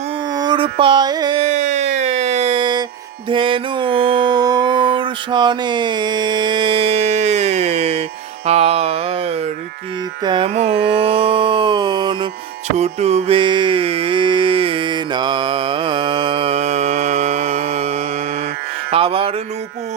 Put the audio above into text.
পায়ে ধেনুর সনে আর কি তেমন ছুটবে না। আবার নুপুর।